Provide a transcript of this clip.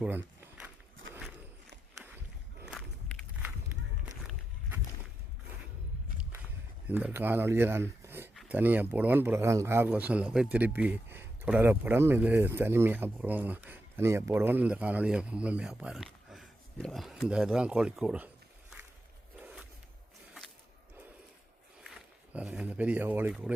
இந்த காணொலியை நான் தனியாக போடுவேன். பிறகு காகோசனில் போய் திருப்பி தொடரப்படும். இது தனிமையாக போடுவோம், தனியாக போடுவோம். இந்த காணொலியை முழுமையாக பாருங்கள். இந்த இதுதான் கோழிக்கூடு. பாருங்க, இந்த பெரிய கோழிக்கூடு.